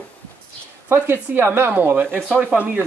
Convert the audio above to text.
Fatkeqësia më e madhe e kësaj familje.